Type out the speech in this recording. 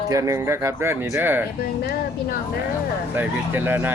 เทื่อหนึ่งนะครับเด้อนี่เด้อ ไปเบิ่งเด้อพี่น้องเด้อ ได้วิจารณ